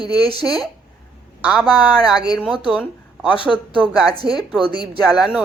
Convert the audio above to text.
ফিরে এসে আবার আগের মতন অশ্বত্থ গাছে প্রদীপ জ্বালানো।